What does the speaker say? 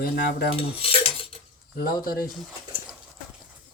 એને આપણે આમ હલાવતા રહીશું.